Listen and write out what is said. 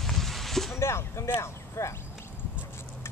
Come down, come down. Crap.